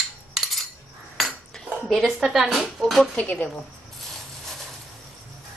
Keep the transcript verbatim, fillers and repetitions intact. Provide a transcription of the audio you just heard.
বেরেস্তাটা আমি ওপর থেকে দেব।